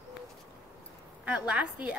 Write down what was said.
At last the